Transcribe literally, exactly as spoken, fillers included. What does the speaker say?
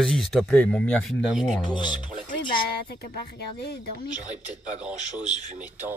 Vas-y, s'il te plaît, ils m'ont mis un film d'amour. Il y a des bourses pour l'athlétisme. Oui, bah t'as qu'à pas regarder et dormir. J'aurais peut-être pas grand-chose vu mes temps.